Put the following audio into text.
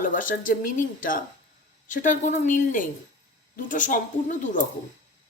ভালোবাসার যে মিনিংটা, সেটার কোনো মিল নেই, দুটো সম্পূর্ণ দুরকম।